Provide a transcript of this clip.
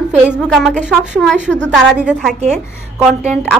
Facebook আমাকে সব সময় শুধু তাড়া দিতে থাকে কন্টেন্ট।